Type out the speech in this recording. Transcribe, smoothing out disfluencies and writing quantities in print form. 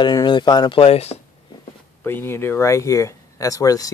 I didn't really find a place, but you need to do it right here. That's where the